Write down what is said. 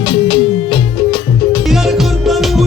আর করতাম।